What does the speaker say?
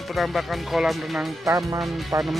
Penampakan kolam renang Taman Panemon.